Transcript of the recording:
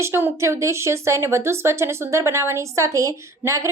મુખ્ય ઉદ્દેશ્ય શહેરને વધુ સ્વચ્છ અને સુંદર બનાવવાની સાથે નાગરિક.